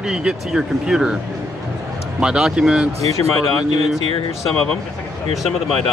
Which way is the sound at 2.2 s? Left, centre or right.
Centre.